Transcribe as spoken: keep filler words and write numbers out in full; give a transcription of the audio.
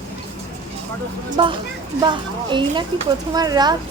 বাহ বাহ, এই নাকি প্রথমার রাত।